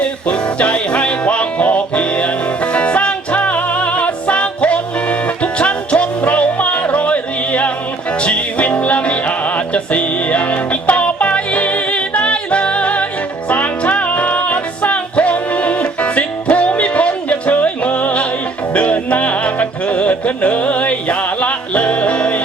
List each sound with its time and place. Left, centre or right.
0.3 s music: left